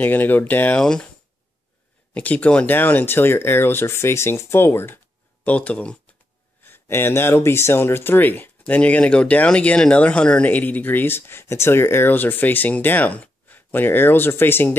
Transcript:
You're going to go down and keep going down until your arrows are facing forward, both of them. And that'll be cylinder 3. Then you're going to go down again another 180 degrees until your arrows are facing down. When your arrows are facing